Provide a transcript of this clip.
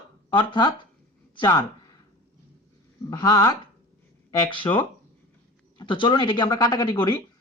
অর্থাৎ 4 ভাগ 100। তো চলুন এটাকে আমরা কাটাকাটি করি।